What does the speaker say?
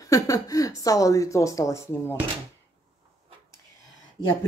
Сало и то осталось немножко. Я